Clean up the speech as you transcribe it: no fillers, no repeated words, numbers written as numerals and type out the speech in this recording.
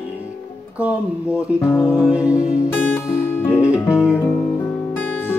Có một thời để yêu.